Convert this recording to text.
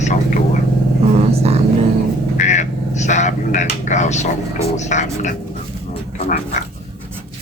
สองตัว อ๋อ 31 831 ก็เอาสองตัว 31 เท่านั้นล่ะ